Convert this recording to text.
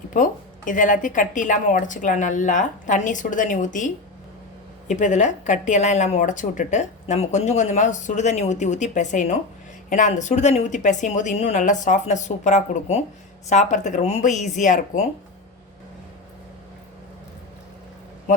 இப்போது இது எல்லாத்தையும் கட்டி இல்லாமல் உடச்சிக்கலாம். நல்லா தண்ணி சுடு தண்ணி ஊற்றி இப்போ இதில் கட்டியெல்லாம் இல்லாமல் உடச்சி விட்டுட்டு நம்ம கொஞ்சம் கொஞ்சமாக சுடுதண்ணி ஊற்றி ஊற்றி பிசையணும். ஏன்னா அந்த சுடுதண்ணி ஊற்றி பிசையும் போது இன்னும் நல்லா சாஃப்ட்னஸ் சூப்பராக கொடுக்கும். சாப்பிட்றதுக்கு ரொம்ப ஈஸியாக இருக்கும்.